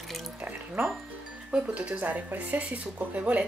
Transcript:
All'interno. Voi potete usare qualsiasi succo che volete.